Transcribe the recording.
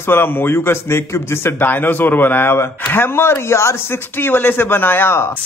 वाला मोयू का snake cube जिससे डायनासोर बनाया हुआ है। हैमर यार 60 वाले से बनाया।